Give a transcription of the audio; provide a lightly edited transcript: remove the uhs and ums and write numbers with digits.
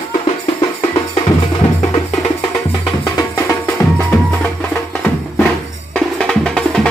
(no speech)